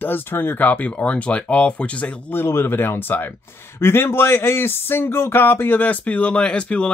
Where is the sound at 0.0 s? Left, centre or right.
Left.